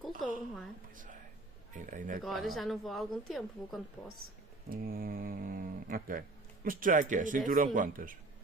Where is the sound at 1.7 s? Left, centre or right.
Right.